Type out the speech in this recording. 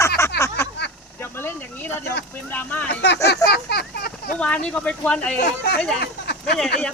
อย่ามาเล่นอย่างนี้นะเดี๋ยวเป็นดราม่าอีก เมื่อวานนี้ก็ไปกวนไอ้แม่ใหญ่แม่ใหญ่ไอ้ยัง